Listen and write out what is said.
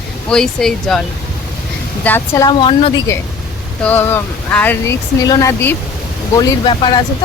ওই সেই জল। যাচ্ছিলাম অন্যদিকে, তো আর রিস্ক নিল না দীপ, গলির ব্যাপার আছে তো।